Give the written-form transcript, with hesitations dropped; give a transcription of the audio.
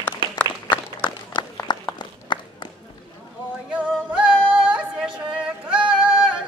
Ой, у лузі.